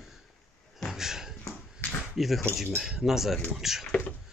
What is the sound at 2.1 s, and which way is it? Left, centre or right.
Speech, centre.